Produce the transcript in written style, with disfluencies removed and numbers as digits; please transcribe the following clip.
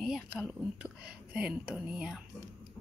Ya kalau untuk Fentonia.